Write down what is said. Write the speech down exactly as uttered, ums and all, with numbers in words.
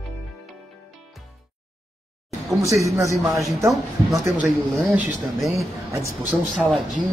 Como vocês viram nas imagens, então, nós temos aí lanches também à disposição, saladinha.